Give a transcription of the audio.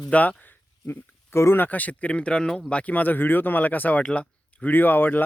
सुद्धा करू नका शेतकरी मित्रांनो. बाकी माझा व्हिडिओ तुम्हाला कसा वाटला, व्हिडिओ आवडला.